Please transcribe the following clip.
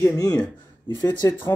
Gaming. Il fête ses 30